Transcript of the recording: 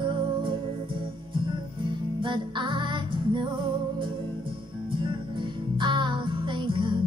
But I know I'll think of.